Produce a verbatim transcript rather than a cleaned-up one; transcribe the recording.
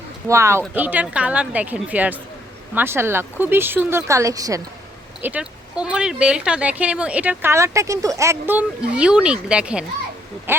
Wow, এইটার colour দেখেন viewers, মাশাআল্লাহ খুবই সুন্দর কালেকশন। এটার কোমরের বেলটা দেখেন এবং এটার কালারটা কিন্তু একদম ইউনিক দেখেন।